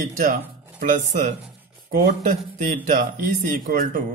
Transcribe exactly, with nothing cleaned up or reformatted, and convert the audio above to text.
Theta plus cot theta is equal to.